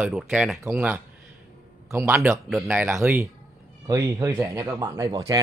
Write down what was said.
Ruột tre này không bán được, đợt này là hơi rẻ nha các bạn. Đây vỏ tre.